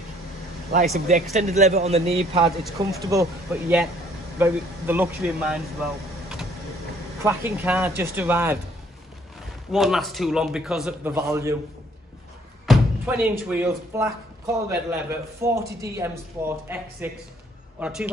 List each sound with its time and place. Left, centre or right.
0.9 s a man's voice: right
3.1 s a man's voice: centre
7.2 s speech: centre
9.7 s a man's voice: centre
12.6 s a man's voice: centre